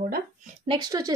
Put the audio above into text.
కూడా. నెక్స్ట్ వచ్చేసి.